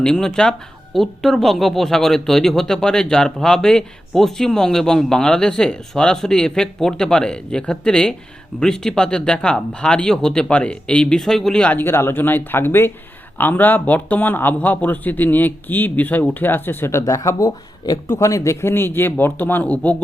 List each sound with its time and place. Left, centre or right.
0.0 s speech: centre
11.6 s speech: left
11.9 s speech: left
17.0 s speech: left; by 20.0 s centre